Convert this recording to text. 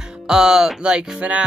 Like FNAF.